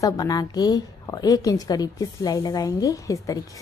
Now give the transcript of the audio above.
बना के और 1 इंच करीब की सिलाई लगाएंगे इस तरीके से।